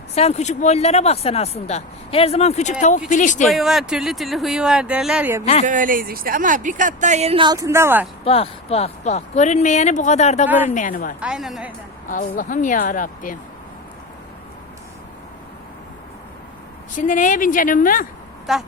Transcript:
Sen küçük boylulara baksan aslında. Her zaman küçük tavuk Evet, küçücük piliştir. Boyu var, türlü türlü huyu var derler ya, biz de öyleyiz işte. Ama bir kat daha yerin altında var. Bak bak bak. Görünmeyeni bu kadar da görünmeyeni var. Aynen öyle. Allah'ım ya Rabbim. Şimdi neye bineceksin Ümmü?